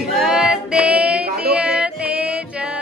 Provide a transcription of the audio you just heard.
Birthday dear Tejas.